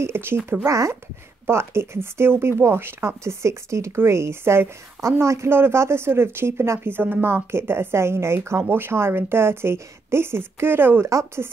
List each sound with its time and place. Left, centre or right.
0.0 s speech: right
0.7 s speech: right
11.1 s speech: right